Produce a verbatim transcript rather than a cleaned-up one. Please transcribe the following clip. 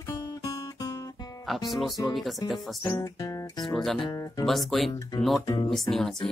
आप slow slow भी कर सकते हैं, first time slow जाना है, बस कोई नोट मिस नहीं होना चाहिए।